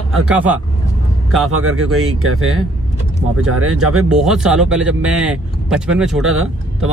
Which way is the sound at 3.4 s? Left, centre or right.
Right.